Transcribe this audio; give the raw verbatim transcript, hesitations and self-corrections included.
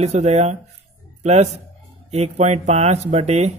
हो जाएगा, प्लस एक पॉइंट पाँच बटे।